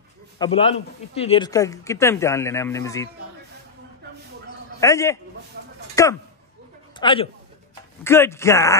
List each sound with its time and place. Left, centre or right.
0.4 s speech: centre
4.7 s a man's voice: centre